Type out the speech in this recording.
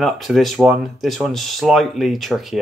Up to this one. This one's slightly trickier.